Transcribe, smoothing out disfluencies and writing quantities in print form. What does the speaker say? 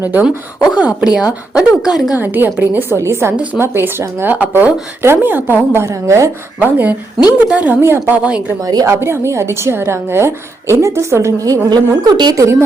ஓஹோ அப்படியா, வந்து உட்காருங்க ஆண்டி அப்படின்னு சொல்லி சந்தோஷமா பேசுறாங்க. அப்போ ரம்யா அப்பாவும் வராங்க. வாங்க, நீங்க தான் ரம்யா அப்பாவாங்கிற மாதிரி அபிராமி அதிர்ச்சி ஆறாங்க. என்னத்த சொல்றீங்க, உங்களை முன்கூட்டியே தெரியுமா?